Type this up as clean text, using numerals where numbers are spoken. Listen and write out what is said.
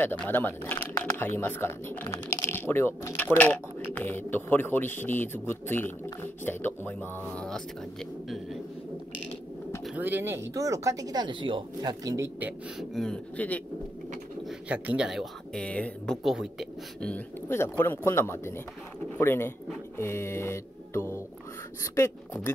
やったらまだまだね、入りますからね。うん。これを、ホリホリシリーズグッズ入れにしたいと思います。って感じで。うん。それでね、いろいろ買ってきたんですよ。100均で行って。うん。それで、100均じゃないわ。ブックオフ行って。うん。そしたらこれもこんなんもあってね。これね、スペック。